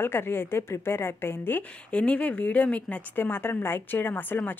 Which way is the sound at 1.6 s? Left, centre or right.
Left.